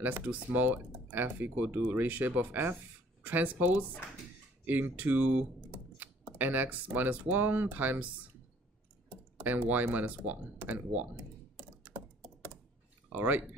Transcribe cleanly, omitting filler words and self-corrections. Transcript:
Let's do small f equal to reshape of f transpose into nx minus 1 times ny minus 1 and 1. All right.